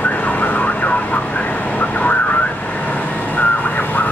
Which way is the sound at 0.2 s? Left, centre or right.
Left.